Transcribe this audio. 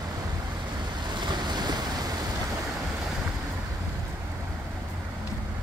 (no speech)